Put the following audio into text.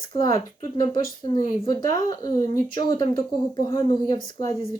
Склад. Тут написаний вода, нічого там такого поганого я в складі, звичайно.